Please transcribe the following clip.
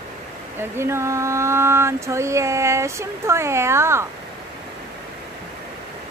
여기는 저희의 쉼터예요.